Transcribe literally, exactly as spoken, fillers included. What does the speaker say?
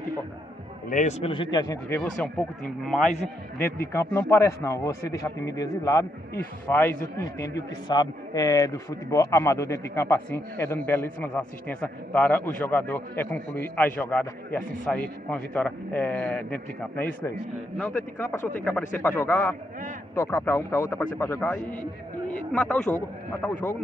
Importante. Leilson, pelo jeito que a gente vê, você é um pouco tímido, mas dentro de campo não parece não. Você deixa a timidez de lado e faz o que entende e o que sabe é, do futebol amador dentro de campo, assim, é dando belíssimas assistências para o jogador é concluir a jogada e assim sair com a vitória é, dentro de campo. Não é isso, Leilson? É. Não, dentro de campo a pessoa tem que aparecer para jogar, tocar para um, para outro, aparecer para jogar e, e matar o jogo. Matar o jogo.